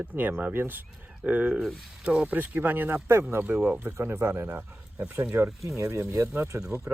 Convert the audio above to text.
Nie ma, więc to opryskiwanie na pewno było wykonywane na przędziorki, nie wiem, jedno czy dwukrotnie.